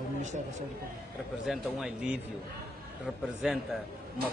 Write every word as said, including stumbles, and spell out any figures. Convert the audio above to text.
Ministério da Saúde Pública. Representa um alívio, representa uma